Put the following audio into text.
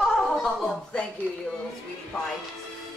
Oh, thank you, you little sweetie pie.